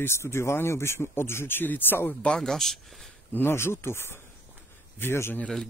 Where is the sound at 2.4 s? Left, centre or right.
Centre.